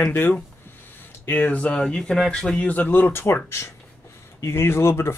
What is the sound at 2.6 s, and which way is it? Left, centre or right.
Speech, left.